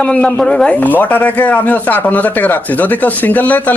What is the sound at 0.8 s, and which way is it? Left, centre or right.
A man's voice, left.